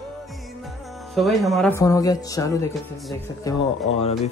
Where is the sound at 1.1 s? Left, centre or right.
Centre.